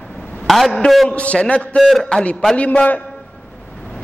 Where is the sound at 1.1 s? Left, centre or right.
Left.